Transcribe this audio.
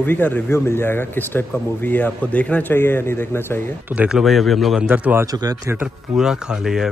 Movie का review मिल जाएगा, किस टाइप का मूवी है, आपको देखना चाहिए या नहीं देखना चाहिए। तो देख लो भाई, अभी हम लोग अंदर तो आ चुके हैं, थिएटर पूरा खाली है।